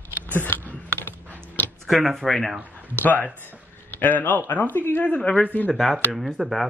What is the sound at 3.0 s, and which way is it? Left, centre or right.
Speech, left.